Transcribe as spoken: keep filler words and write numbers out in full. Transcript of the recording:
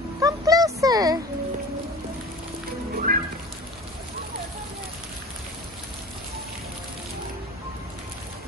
Come closer.